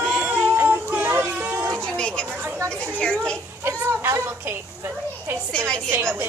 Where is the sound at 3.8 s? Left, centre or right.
Right.